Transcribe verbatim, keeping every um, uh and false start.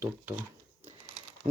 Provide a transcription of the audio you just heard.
Тобто.